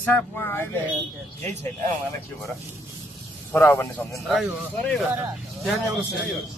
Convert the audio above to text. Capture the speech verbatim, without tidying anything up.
साहब उहाँ अहिले केही छैन, उहाँलाई के भयो र, छोरा हो भन्ने सम्झिनु न। त्यहाँ।